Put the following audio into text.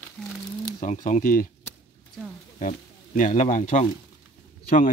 สองที จ้ะ ครับ เนี่ย ระหว่างช่อง